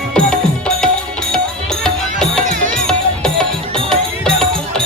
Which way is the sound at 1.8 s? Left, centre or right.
Centre.